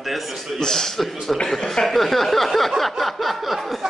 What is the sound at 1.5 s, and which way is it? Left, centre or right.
Speech, centre.